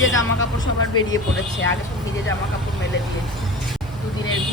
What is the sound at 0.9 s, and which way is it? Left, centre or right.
Speech, left.